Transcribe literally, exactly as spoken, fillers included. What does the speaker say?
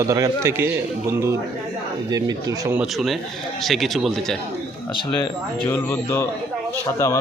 সদরঘাট থেকে বন্ধুর যে মৃত্যুর সংবাদ শুনে সে কিছু বলতে চায়। আসলে জুয়েল বৌদ্ধ সাথে আমার।